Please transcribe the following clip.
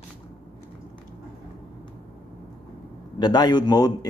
The diode mode